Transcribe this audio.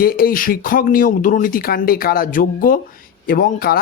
যে এই শিক্ষক নিয়োগ দুর্নীতিকাণ্ডে কারা যোগ্য এবং কারা।